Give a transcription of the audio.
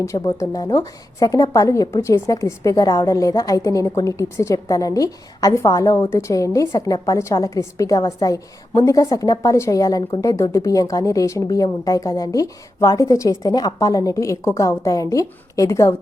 చూపించబోతున్నాను. సకినప్పాలు ఎప్పుడు చేసినా క్రిస్పీగా రావడం లేదా? అయితే నేను కొన్ని టిప్స్ చెప్తానండి, అవి ఫాలో అవుతూ చేయండి. సకినప్పాలు చాలా క్రిస్పీగా వస్తాయి. ముందుగా సకినప్పాలు చేయాలనుకుంటే దొడ్డు బియ్యం కానీ రేషన్ బియ్యం ఉంటాయి కదండి, వాటితో చేస్తేనే అప్పాలు అనేటివి ఎక్కువగా అవుతాయండి, ఎదుగా.